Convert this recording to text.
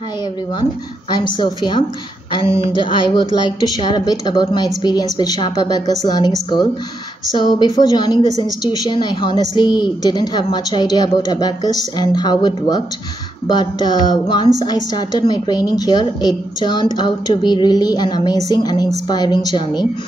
Hi everyone, I'm Sophiya and I would like to share a bit about my experience with Sharp Abacus Learning School. So before joining this institution, I honestly didn't have much idea about Abacus and how it worked. But once I started my training here, it turned out to be really an amazing and inspiring journey.